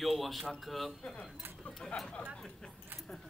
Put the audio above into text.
Eu, așa că.